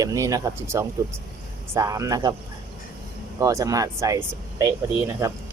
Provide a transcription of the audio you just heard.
ยมนี่นะครับ 12.3 นะครับ ก็จะมาใส่เป๊ะพอดีนะครับ